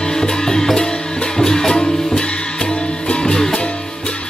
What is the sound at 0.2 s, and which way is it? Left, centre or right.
Music, centre.